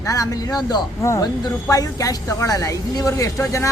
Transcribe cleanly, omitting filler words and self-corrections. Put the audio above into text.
ನಾನು ಆಮೇಲೆ ಇನ್ನೊಂದು, 1 ರೂಪಾಯಿ ಕ್ಯಾಶ್ ತಗೊಳಲ್ಲ. ಇಲ್ಲಿವರೆಗೂ ಎಷ್ಟೋ ಜನ.